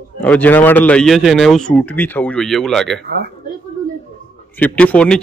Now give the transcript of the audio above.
હવે જેના માટે લઈએ છીએ એને એવું સૂટ બી થવું જોઈએ એવું લાગે. 54ની.